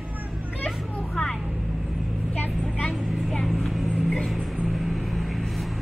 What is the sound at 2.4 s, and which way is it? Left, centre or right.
Vehicle, left.